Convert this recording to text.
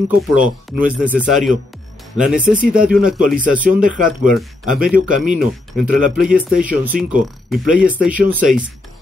Pro no es necesario. La necesidad de una actualización de hardware a medio camino entre la PlayStation 5 y PlayStation 6.